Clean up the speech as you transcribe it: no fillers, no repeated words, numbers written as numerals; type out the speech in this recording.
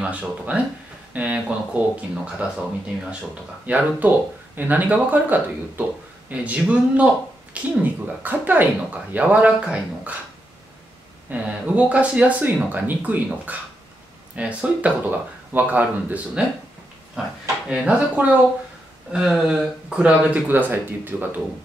ましょうとかね、この咬筋の硬さを見てみましょうとかやると、何がわかるかというと、自分の筋肉が硬いのか柔らかいのか、動かしやすいのかにくいのか、そういったことがわかるんですよね。はい。なぜこれを、比べてくださいって言ってるかと。